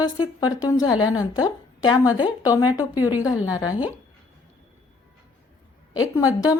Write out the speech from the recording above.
व्यवस्थित परतून झाल्यानंतर त्यामध्ये टोमॅटो प्युरी घालणार आहे. एक मध्यम.